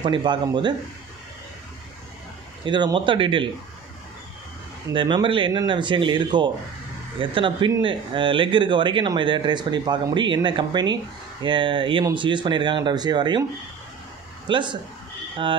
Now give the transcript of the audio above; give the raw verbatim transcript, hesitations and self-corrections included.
பண்ணி பார்க்கும்போது இதோட மொத்த டீட்டெயில், இந்த மெமரியில் என்னென்ன விஷயங்கள் இருக்கோ, எத்தனை பின்னு லெக் இருக்க வரைக்கும் நம்ம இதை ட்ரேஸ் பண்ணி பார்க்க முடியும். என்ன company eMMC use பண்ணியிருக்காங்கன்ற விஷயம் வரையும், ப்ளஸ்.